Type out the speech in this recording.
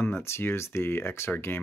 Let's use the exergaming